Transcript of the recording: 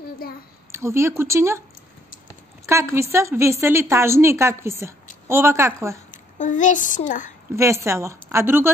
Да. Овие кучиња? Какви се? Весели, тажни, какви се? Ова какво е? Весно. Весело. А друго?